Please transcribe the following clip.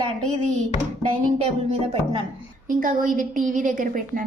Plant ఇది dining table మీద పెట్టినాను. ఇంకా ఇది టీవీ దగ్గర పెట్టినాను.